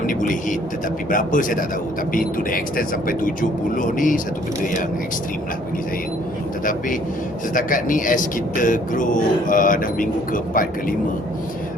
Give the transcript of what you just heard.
Ni boleh hit, tetapi berapa saya tak tahu. Tapi to the extent sampai 70 ni satu benda yang ekstrim lah bagi saya. Tetapi setakat ni, as kita grow, dah minggu keempat, kelima.